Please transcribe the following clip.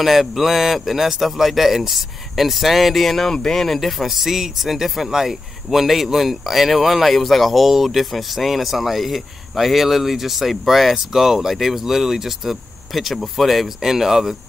That blimp and that stuff like that, and Sandy and them being in different seats and different, like, and it wasn't like it was like a whole different scene or something. Like he literally just say brass go, like they was literally just the picture before that, it was in the other.